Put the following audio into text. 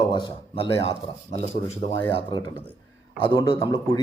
അവകാശമാണ് നല്ല യാത്ര, നല്ല സുരക്ഷിതമായ യാത്ര കിട്ടേണ്ടത്. അതുകൊണ്ട് നമ്മൾ കുഴി.